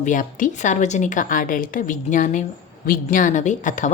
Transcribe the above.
ವ್ಯಾಪ್ತಿ, ಸಾರ್ವಜನಿಕ ಆಡಳಿತ ವಿಜ್ಞಾನವೇ ಅಥವಾ.